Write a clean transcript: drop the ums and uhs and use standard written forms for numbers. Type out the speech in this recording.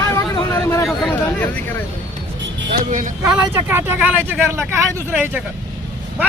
काय वाकडं होणार आहे मराठा समाजाने? घालायच्या काट्या घालायच्या घरला, काय दुसऱ्या ह्याच्याकडे?